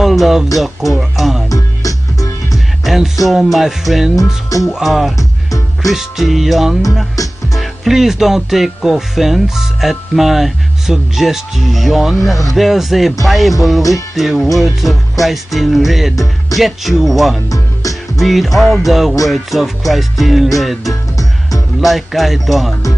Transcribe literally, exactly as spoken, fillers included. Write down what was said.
Of the Quran. And so, my friends who are Christian, please don't take offense at my suggestion. There's a Bible with the words of Christ in red. Get you one. Read all the words of Christ in red, like I done.